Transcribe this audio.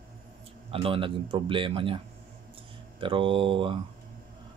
Ano naging problema niya. Pero